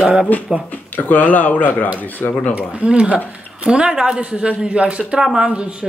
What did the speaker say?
La puppa. E quella là una gratis, la possono fare. Una gratis, se significa se tra mangi.